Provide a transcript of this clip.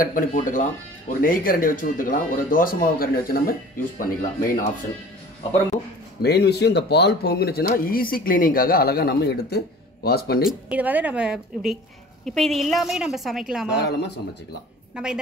Cut பண்ணி போட்டுக்கலாம். ஒரு நெய் கரண்டி வச்சு ஊற்றுக்கலாம். ஒரு தோசை மாவு கரண்டி வச்சு நம்ம யூஸ் பண்ணிக்கலாம். Main option. அப்புறம் மெயின் விஷயம், இந்த பால் பொங்குனுச்சுன்னா ஈஸி கிளீனிங்காக அழகாக நம்ம எடுத்து வாஷ் பண்ணி இது வந்து நம்ம இப்படி இப்போ இது இல்லாமல் நம்ம சமைக்கலாமா? தாராளமாக சமைச்சிக்கலாம். நம்ம இந்த.